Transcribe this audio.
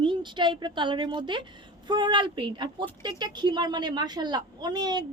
Mint টাইপের কালারের মধ্যে ফ্লোরাল প্রিন্ট। আর প্রত্যেকটা খিমার মানে মাশাআল্লাহ অনেক।